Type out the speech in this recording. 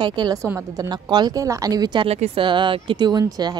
काय केलं, सोमादादांना कॉल केला आणि विचारलं की किती उंची आहे.